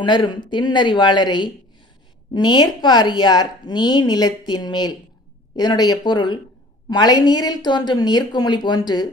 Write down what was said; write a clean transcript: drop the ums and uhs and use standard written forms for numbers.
உணரும் திண்ணறிவாளரை நேர்பாரியார் நீ நிலத்தின் மேல். இதனுடைய பொருள், மழைநீரில் தோன்றும் நீர்க்குமிழி போன்று.